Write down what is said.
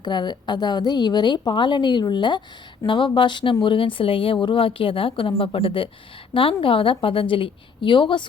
இருக்கிறாரு. அதாவது இவரே பாலனியில் உள்ள நவபாஷண முருகன் சிலையை உருவாக்கியதாக நம்பப்படுது. நான்காவதாக பதஞ்சலி. யோக.